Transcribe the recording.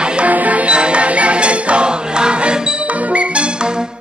טוב להם.